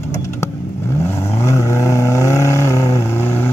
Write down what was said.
(no speech)